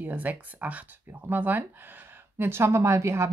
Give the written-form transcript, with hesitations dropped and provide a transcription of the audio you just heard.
4, 6, 8, wie auch immer sein. Und jetzt schauen wir mal, wir haben